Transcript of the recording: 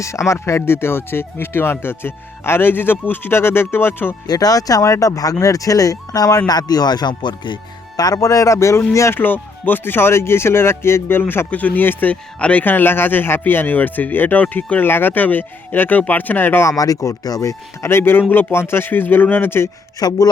আমার ফ্যাট দিতে হচ্ছে, মিষ্টি বানাতে হচ্ছে। আর এই যে যে পুষ্টিটাকে দেখতে পাচ্ছ, এটা হচ্ছে আমার একটা ভাগ্নের ছেলে, মানে আমার নাতি হয় সম্পর্কে। তারপরে এরা বেলুন নিয়ে আসলো, বস্তি শহরে গিয়েছিল এরা, কেক বেলুন সব কিছু নিয়ে এসছে। আর এখানে লেখা আছে হ্যাপি অ্যানিভার্সারি, এটাও ঠিক করে লাগাতে হবে, এরা কেউ পারছে না, এটাও আমারই করতে হবে। আর এই বেলুনগুলো 50 পিস বেলুন এনেছে, সবগুলো।